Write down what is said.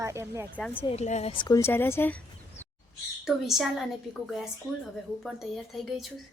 એમની એક્ઝામ છે એટલે સ્કૂલ ચાલે છે. તો વિશાલ અને પીકુ ગયા સ્કૂલ. હવે હું પણ તૈયાર થઈ ગઈ છું.